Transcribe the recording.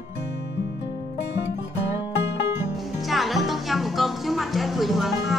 ចាឥឡូវតុងយ៉ាំបង្កងខ្ញុំបានឆ្អិនរួចរាល់។